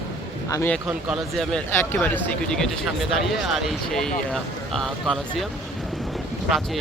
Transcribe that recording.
আমি এখন কলোসিয়ামের একেবারে সিকিউরিটি গেটের সামনে দাঁড়িয়ে, আর এই সেই কলোসিয়াম প্রাচীন।